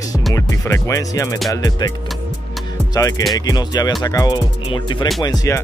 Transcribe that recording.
Multifrecuencia Metal Detector. Sabe que Equinox ya había sacado multifrecuencia.